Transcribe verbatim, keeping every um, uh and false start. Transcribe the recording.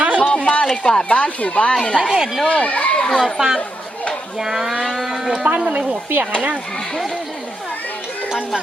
ชอบมากเลยกวาดบ้านถูบ้านนี่แหละ ไม่เผ็ดลูกหัวฝัก ยาว หัวปั้นทำไมหัวเปียกอะน่ะ ปั้นมา